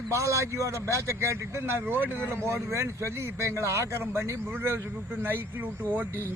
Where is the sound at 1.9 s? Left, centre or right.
Right.